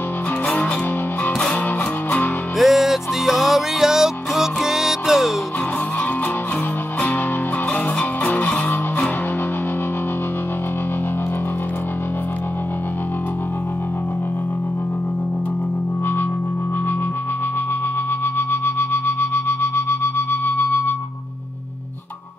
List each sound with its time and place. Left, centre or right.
2.6 s music: centre
7.7 s music: left
18.5 s music: left